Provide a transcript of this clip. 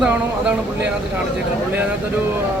എന്താണോ അതാണ് പുള്ളി അതിനകത്ത് കാണിച്ചേക്കുന്നത്. പുള്ളി അതിനകത്തൊരു